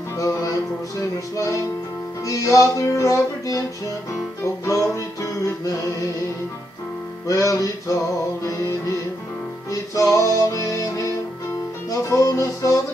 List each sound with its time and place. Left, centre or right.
0.2 s music: left
4.6 s music: left
7.2 s music: left
10.1 s music: left